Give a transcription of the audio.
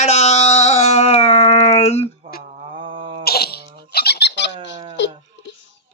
Wow, super.